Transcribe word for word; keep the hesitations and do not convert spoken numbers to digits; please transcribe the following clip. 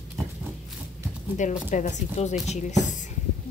De los pedacitos de chiles.